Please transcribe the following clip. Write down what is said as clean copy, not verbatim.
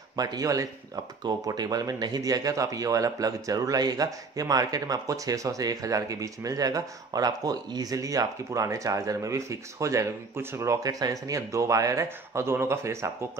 But ये वाले आपको पोर्टेबल में नहीं दिया गया, तो आप ये वाला प्लग जरूर लाइएगा। ये मार्केट में आपको 600 से 1000 के बीच मिल जाएगा और आपको ईजिली आपके पुराने चार्जर में भी फिक्स हो जाएगा, क्योंकि कुछ रॉकेट साइंस नहीं है, दो वायर है और दोनों का फेस आपको।